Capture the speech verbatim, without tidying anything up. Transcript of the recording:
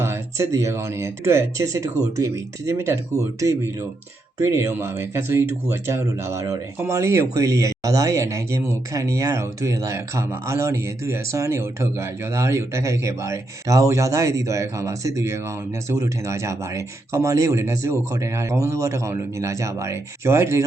စစ်သူရဲကောင်းတွေနဲ့သူ့အတွက်ချစ်စစ်တစ်ခုကိုတွေ့ပြီးချစ်စစ်မြတ်တစ်ခုကိုတွေ့ပြီးလို့တွေးနေတော့မှပဲကတ်ဆိုးကြီးတစ်ခုကကြောက်လို့လာပါတော့တယ်။ကောင်မလေးရဲ့ခွေးလေးရဲ့ရွာသားရဲ့အနိုင်ကျင့်မှုကိုခံနေရတာကိုတွေ့ရတဲ့အခါမှာအားလုံးနေရဲ့သူ့ရဲ့အစွမ်းတွေကိုထုတ်ကရွာသားတွေကိုတိုက်ခိုက်ခဲ့ပါတယ်။ဒါကိုရွာသားတွေသိသွားတဲ့အခါမှာစစ်သူရဲကောင်းကိုနတ်ဆိုးလို့ထင်သွားကြပါတယ်။ကောင်မလေးကိုလည်းနတ်ဆိုးကိုခေါ်တင်ထားတဲ့ကောင်းဆိုးတစ်ကောင်လိုမြင်လာကြပါတယ်။ရွာရဲ့